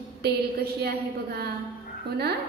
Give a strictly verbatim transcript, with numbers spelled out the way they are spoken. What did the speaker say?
Tell कशी आहे बघा, हो ना?